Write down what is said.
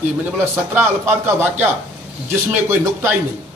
मैंने बोला 17 अल्फाज का वाक़या जिसमें कोई नुक्ता ही नहीं।